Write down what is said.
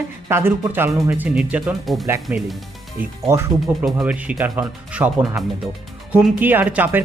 তাদের উপর চালানো হয়েছে নির্যাতন ও ব্ল্যাকমেইলিং। এই অশুভ প্রভাবের শিকার হন স্বপন আহমেদও। হুমকি আর চাপের।